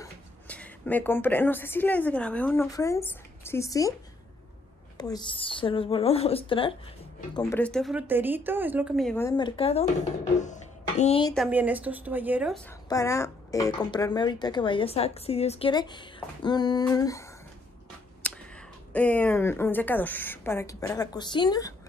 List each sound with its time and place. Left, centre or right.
0.0 s speech: centre
4.9 s a woman's voice: centre
7.3 s a woman's voice: centre
9.6 s a woman's voice: left
11.3 s a woman's voice: centre
12.6 s a woman's voice: centre
18.2 s a sound: centre
18.9 s a woman's voice: centre